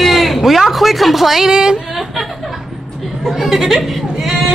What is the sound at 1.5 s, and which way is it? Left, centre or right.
Speech, centre.